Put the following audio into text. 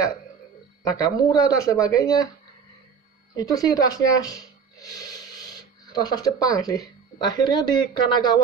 Takamura dan sebagainya. Itu sih rasnya, rasa Jepang sih. Akhirnya di Kanagawa